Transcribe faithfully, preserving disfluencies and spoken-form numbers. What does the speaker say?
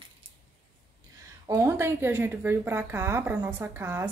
Ontem que a gente veio pra cá, pra nossa casa.